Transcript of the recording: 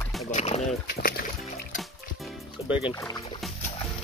I bought that now. It's a bargain.